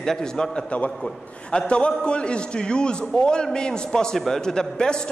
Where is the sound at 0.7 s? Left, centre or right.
Left.